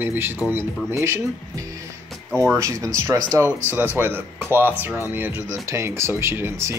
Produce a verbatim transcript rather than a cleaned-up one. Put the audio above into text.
Maybe she's going into brumation, or she's been stressed out, so that's why the cloths are on the edge of the tank, so she didn't see.